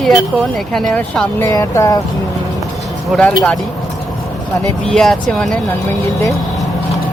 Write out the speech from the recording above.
এখন এখানে সামনে একটা ঘোড়ার গাড়ি, মানে বিয়ে আছে, মানে ননবেঙ্গলদের।